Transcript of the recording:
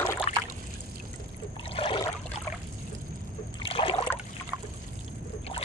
(no speech)